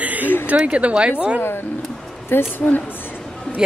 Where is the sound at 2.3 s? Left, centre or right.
Left.